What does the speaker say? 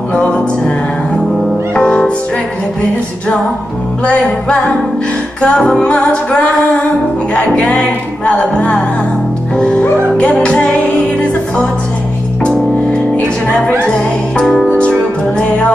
Over town. Strictly busy, don't play around. Cover much ground, got game by the pound. Getting paid is a forte, each and every day. The true play.